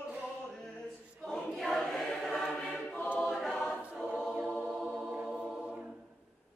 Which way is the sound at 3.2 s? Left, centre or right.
Centre.